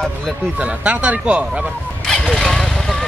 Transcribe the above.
তুই চালা, তাড়াতাড়ি কর আবার।